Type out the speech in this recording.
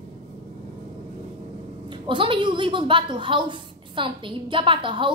Or some of you Libras about to host something. You about to host.